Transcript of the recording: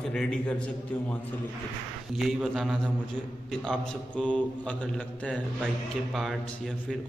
Ready कर सकते हो वहाँ से लेके। यही बताना था मुझे। आप सबको अगर लगता है बाइक के पार्ट्स या फिर।